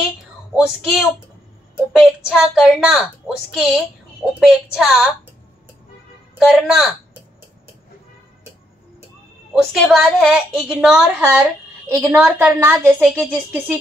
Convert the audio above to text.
उसकी उपेक्षा करना, उसकी उपेक्षा करना। उसके बाद है इग्नोर हर, इग्नोर करना, जैसे कि जिस किसी।